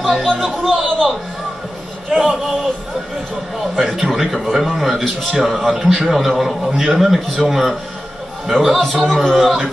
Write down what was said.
Ouais, les Toulonnais qui ont vraiment des soucis en touche, hein. On dirait même qu'ils ont, ben voilà, qu'ils ont des